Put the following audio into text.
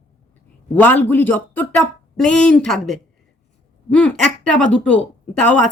ওয়ালগুলি যতটা প্লেন থাকবে, একটা বা দুটো তাও।